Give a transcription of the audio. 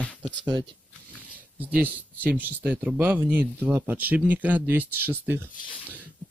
Так сказать. Здесь 76-я труба, в ней два подшипника 206-х.